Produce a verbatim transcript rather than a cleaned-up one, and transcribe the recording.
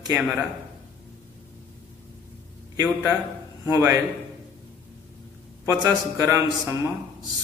Camera, एउटा mobile, पचास ग्रामसम्म।